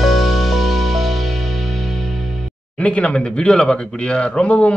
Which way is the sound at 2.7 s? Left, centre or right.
Left.